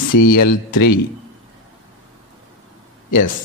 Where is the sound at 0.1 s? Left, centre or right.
Left.